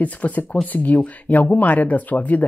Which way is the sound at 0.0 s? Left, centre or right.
Left.